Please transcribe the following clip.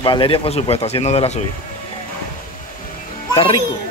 Valeria, por supuesto, haciendo de la suya. ¿Está rico?